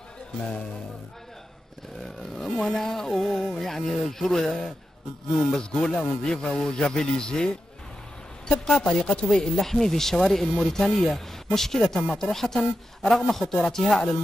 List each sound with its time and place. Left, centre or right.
2.3 s speech: centre
5.6 s a man's voice: left
8.8 s speech: left